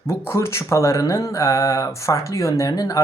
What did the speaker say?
Bu kur çıpalarının farklı yönlerinin